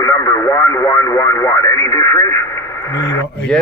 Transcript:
Number 1111. Any difference?